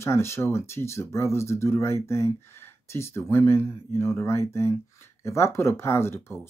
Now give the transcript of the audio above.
Trying to show and teach the brothers to do the right thing, teach the women, you know, the right thing. If I put a positive post,